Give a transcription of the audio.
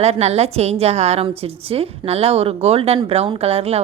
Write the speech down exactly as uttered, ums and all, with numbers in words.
Colour நல்லா change ஆக ஆரம்பிச்சிருச்சு. நல்லா ஒரு கோல்டன் ப்ரௌன் கலரில்.